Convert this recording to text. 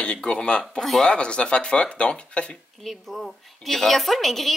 Il est gourmand. Pourquoi? Parce que c'est un fat fuck, donc fafu. Il est beau. Puis il a full maigri.